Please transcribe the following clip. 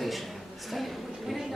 Study. We didn't.